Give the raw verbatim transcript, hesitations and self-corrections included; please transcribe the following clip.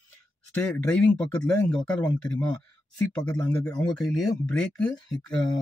Stay driving பக்கத்தில் இங்கே உட்காருவாங்க தெரியுமா, சீட் பக்கத்தில் அங்கே அவங்க கையிலேயே பிரேக்கு.